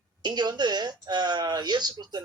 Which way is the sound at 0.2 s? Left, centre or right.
Right.